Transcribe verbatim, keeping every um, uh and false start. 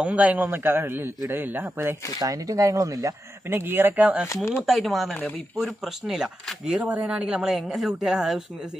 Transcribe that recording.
കാര്യങ്ങളൊന്നും ഇടയില്ല. അപ്പോൾ കയറ്റും കാര്യങ്ങളൊന്നുമില്ല. പിന്നെ ഗിയറൊക്കെ സ്മൂത്തായിട്ട് മാറുന്നുണ്ട്. അപ്പോൾ ഇപ്പോൾ ഒരു പ്രശ്നമില്ല. ഗിയർ പറയാനാണെങ്കിൽ നമ്മൾ എങ്ങനെ ചവിട്ടിയാലും.